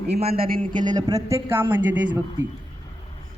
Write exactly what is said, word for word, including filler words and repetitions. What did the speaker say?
इमानदारीने केलेलं प्रत्येक काम म्हणजे देशभक्ती.